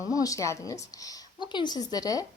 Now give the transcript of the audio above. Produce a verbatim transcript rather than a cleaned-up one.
Hoş geldiniz. Bugün sizlere